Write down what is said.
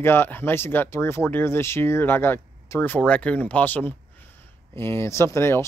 Mason got 3 or 4 deer this year, and I got 3 or 4 raccoon and possum and something else.